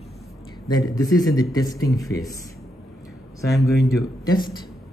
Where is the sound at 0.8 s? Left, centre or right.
Centre.